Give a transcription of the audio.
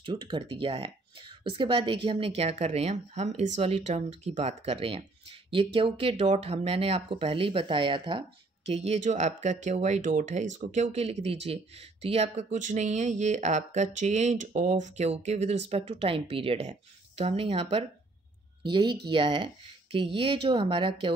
कर दिया है। उसके बाद देखिए हमने क्या कर रहे हैं, हम इस वाली टर्म की बात कर रहे हैं। ये क्यू के डॉट मैंने आपको पहले ही बताया था कि ये जो आपका Q I dot है इसको क्यू के लिख दीजिए। तो ये आपका कुछ नहीं है, ये आपका change of Q K with respect to time period है। तो हमने यहाँ पर यही किया है कि ये जो हमारा क्यू